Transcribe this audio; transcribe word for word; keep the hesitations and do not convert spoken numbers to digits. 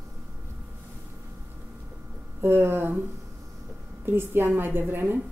Uh, Cristian mai devreme.